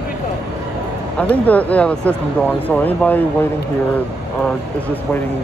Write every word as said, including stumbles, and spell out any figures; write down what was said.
I think that they have a system going, so anybody waiting here or is just waiting.